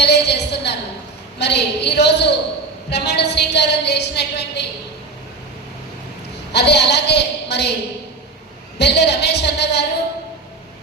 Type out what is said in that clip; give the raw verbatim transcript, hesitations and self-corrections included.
తెలియజేస్తున్నాను. మరి ఈరోజు ప్రమాణ స్వీకారం చేసినటువంటి అదే అలాగే మరి బెల్లె రమేష్ అన్న గారు.